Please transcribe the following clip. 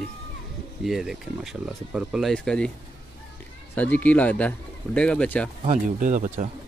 ये देखें, माशाल्लाह से पर्पल है इसका जी। सर जी, ਕੀ लगता है, उड़ेगा बच्चा? हाँ जी, उड़ेगा बच्चा।